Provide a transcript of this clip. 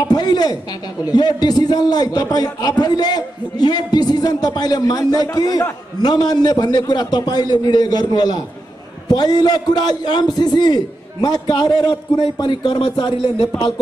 आफैले यो डिसिजनलाई तपाईँ आफैले यो डिसिजन तपाईँले मान्ने कि नमान्ने भन्ने कुरा तपाईँले निर्णय गर्नुहोला। पहिलो कुरा, एमसीसी मा कार्यरत कुनै पनि कर्मचारीले नेपालको।